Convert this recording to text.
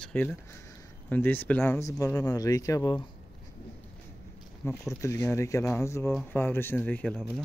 Chiqinglar. Displarimiz bor, mana reka bor. Mana quritilgan rekalarimiz bor, fabrичный rekalar bilan.